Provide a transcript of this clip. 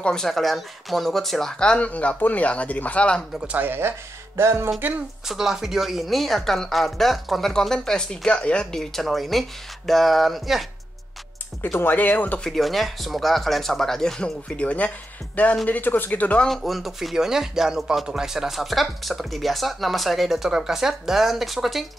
Kalau misalnya kalian mau nurut silahkan, nggak pun ya nggak jadi masalah menurut saya ya. Dan mungkin setelah video ini akan ada konten-konten PS3 ya di channel ini. Dan ya ditunggu aja ya untuk videonya. Semoga kalian sabar aja nunggu videonya. Dan jadi cukup segitu doang untuk videonya. Jangan lupa untuk like, share, dan subscribe. Seperti biasa, nama saya Ray Dato Khasiat, dan thanks for watching.